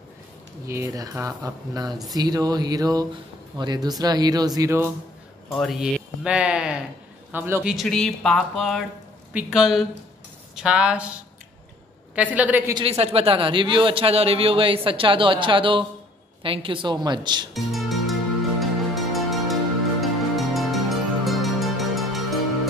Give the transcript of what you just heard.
ये रहा अपना ज़ीरो हीरो और ये दूसरा हीरो ज़ीरो और ये मैं। हम लोग खिचड़ी, पापड़, पिकल, छाछ। कैसी लग रही है खिचड़ी सच बताना, रिव्यू अच्छा दो, रिव्यू भाई सच्चा दो, अच्छा दो। Thank you so much.